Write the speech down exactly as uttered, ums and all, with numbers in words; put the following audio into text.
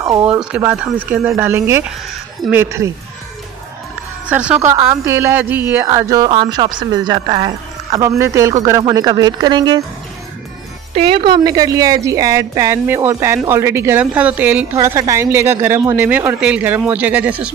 और उसके बाद हम इसके अंदर डालेंगे मेथरी। सरसों का आम तेल है जी ये, जो आम शॉप से मिल जाता है। अब हमने तेल को गर्म होने का वेट करेंगे। तेल को हमने कर लिया है जी ऐड पैन में, और पैन ऑलरेडी गर्म था तो तेल थोड़ा सा टाइम लेगा गर्म होने में, और तेल गर्म हो जाएगा। जैसे।